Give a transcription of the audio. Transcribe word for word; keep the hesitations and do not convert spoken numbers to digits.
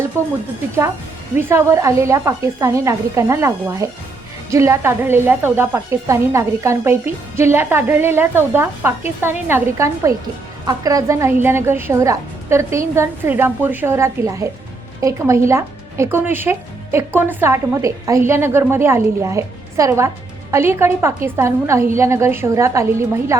अल्पमुदतीच्या विसावर आलेल्या पाकिस्तानी नागरिकांना लागू आहे. जिल्ह्यात आढळलेल्या चौदा पाकिस्तानी नागरिकांपैकी जिल्ह्यात आढळलेल्या चौदा पाकिस्तानी नागरिकांपैकी अकरा जण अहिल्यानगर शहरात तर तीन जण श्रीरामपूर शहरातील आहेत. एक महिला एकोणीसशे एकोणसाठमध्ये अहिल्यानगरमध्ये आलेली आहे. सर्वात अलीकडे पाकिस्तानहून अहिल्यानगर शहरात आलेली महिला.